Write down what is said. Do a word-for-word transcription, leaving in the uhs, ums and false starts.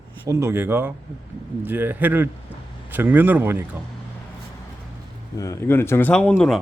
온도계가 이제 해를 정면으로 보니까 예, 이거는 정상 온도는.